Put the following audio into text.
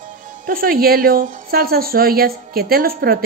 Το σογιέλαιο, σάλτσα σόγιας και τέλος.